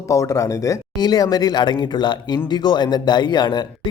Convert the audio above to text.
പൗഡറാണിത്. നീലയമരിയിൽ അടങ്ങിയിട്ടുള്ള ഇൻഡിഗോ എന്ന ഡൈ ആണ്.